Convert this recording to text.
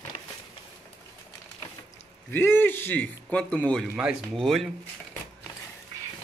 Vixe, quanto molho, mais molho.